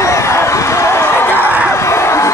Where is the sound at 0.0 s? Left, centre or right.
Left.